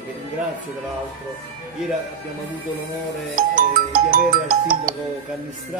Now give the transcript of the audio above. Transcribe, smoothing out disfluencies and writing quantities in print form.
Che ringrazio tra l'altro. Ieri abbiamo avuto l'onore di avere al sindaco Cannistrà.